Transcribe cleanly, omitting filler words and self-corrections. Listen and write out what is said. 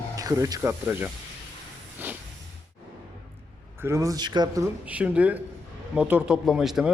Kicker'ı çıkarttıracağım. Kırmızı çıkarttırdım. Şimdi motor toplama işlemi.